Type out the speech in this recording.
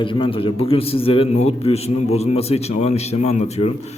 Ercüment Hoca. Bugün sizlere nohut büyüsünün bozulması için olan işlemi anlatıyorum.